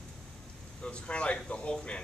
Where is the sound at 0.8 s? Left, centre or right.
Left.